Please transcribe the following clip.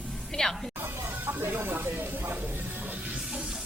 그냥.